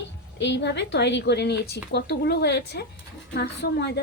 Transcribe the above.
এইভাবে তৈরি করে নিয়েছি। কতগুলো হয়েছে? 500 ময়দা।